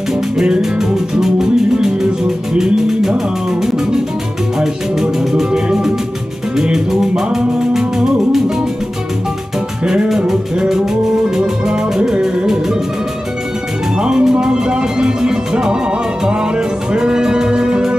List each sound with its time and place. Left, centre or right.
0.4 s music: centre
4.6 s music: centre
10.0 s music: centre
13.9 s music: right